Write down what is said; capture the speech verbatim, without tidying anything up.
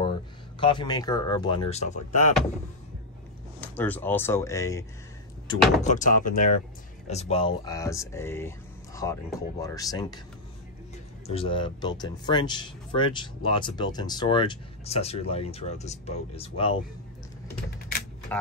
Coffee maker or a blender, stuff like that. There's also a dual cooktop in there, as well as a hot and cold water sink. There's a built-in fridge, fridge, lots of built-in storage, accessory lighting throughout this boat as well.